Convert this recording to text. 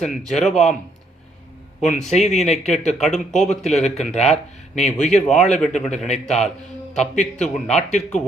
Jeroboam உன் செய்தியினை கேட்டு கடும் கோபத்தில் இருக்கின்றார். நீ உயிர் வாழ வேண்டும் என்று நினைத்தால் தப்பித்து உன் நாட்டிற்கு.